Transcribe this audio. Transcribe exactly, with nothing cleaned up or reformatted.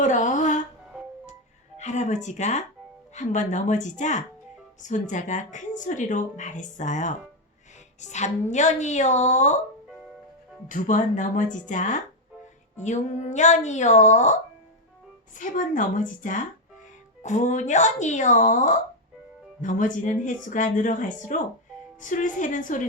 라. 할아버지가 한번 넘어지자 손자가 큰 소리로 말했어요. 삼 년이요. 두 번 넘어지자 육 년이요. 세 번 넘어지자 구 년이요. 넘어지는 횟수가 늘어갈수록 수를 세는 소리.